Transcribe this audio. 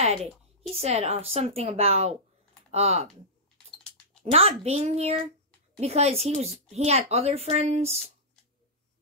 He said something about not being here because he had other friends.